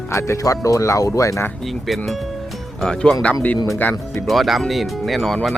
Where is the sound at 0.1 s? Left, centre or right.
Left.